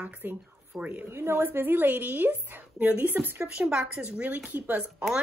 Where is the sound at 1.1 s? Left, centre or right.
Right.